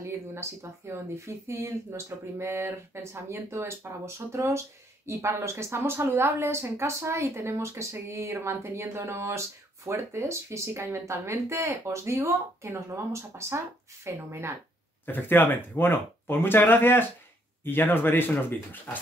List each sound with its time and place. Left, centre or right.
0.3 s speech: right
15.0 s speech: left